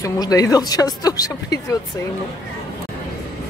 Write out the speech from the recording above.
Муж доедал, сейчас тоже придется ему.